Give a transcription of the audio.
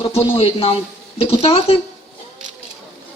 Пропонують нам депутати.